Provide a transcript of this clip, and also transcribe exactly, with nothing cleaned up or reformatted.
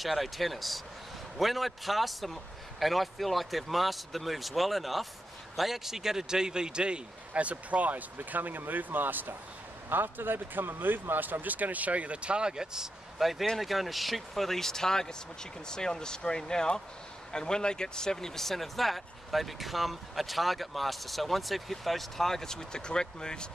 Shadow tennis. When I pass them and I feel like they've mastered the moves well enough, they actually get a D V D as a prize for becoming a move master. After they become a move master, I'm just going to show you the targets. They then are going to shoot for these targets, which you can see on the screen now. And when they get seventy percent of that, they become a target master. So once they've hit those targets with the correct moves,